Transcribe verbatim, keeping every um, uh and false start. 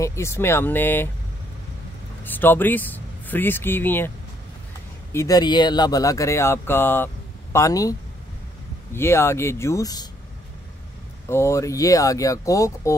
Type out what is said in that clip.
इसमें हमने strawberries freeze की हुई हैं। इधर ये अल्लाह भला करे आपका पानी, ये आ गया जूस और ये आ गया कोक।